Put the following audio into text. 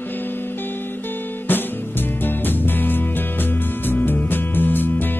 (no speech)